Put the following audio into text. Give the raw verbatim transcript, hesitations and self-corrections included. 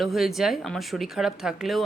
হয়ে যায়। আমার শরীর খারাপ থাকলেও।